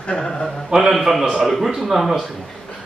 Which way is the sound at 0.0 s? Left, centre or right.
Left.